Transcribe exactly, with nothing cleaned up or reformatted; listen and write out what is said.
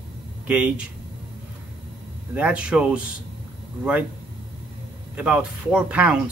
gauge. That shows right about four pounds.